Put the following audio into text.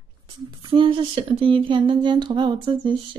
今天是洗的第一天，但今天头发我自己洗。